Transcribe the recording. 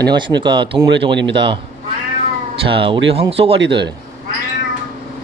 안녕하십니까, 동물의 정원입니다. 자, 우리 황쏘가리들.